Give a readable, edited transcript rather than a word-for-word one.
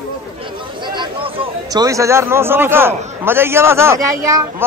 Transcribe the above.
24,900 बिका। मजा ही है साहब।